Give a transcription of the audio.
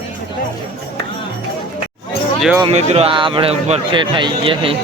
જો મિત્રો, આ આપણે ઉપર ઠેઠ આવી ગયા છે.